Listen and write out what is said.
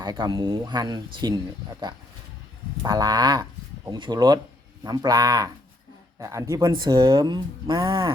ายกับหมูหั่นชิ้นแล้วก็ ปลาร้าผงชูรสน้ำปลา แต่อันที่เพิ่นเสริมมา